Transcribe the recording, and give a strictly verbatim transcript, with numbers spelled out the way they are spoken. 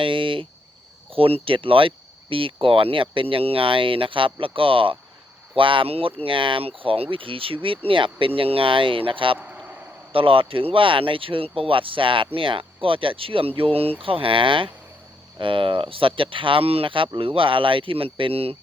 คน เจ็ดร้อย ปีก่อนเนี่ยเป็นยังไงนะครับ แล้วก็ ความงดงามของวิถีชีวิตเนี่ยเป็นยังไงนะครับ ตลอดถึงว่าในเชิงประวัติศาสตร์เนี่ยก็จะเชื่อมโยงเข้าหา สัจธรรมนะครับ หรือว่าอะไรที่มันเป็น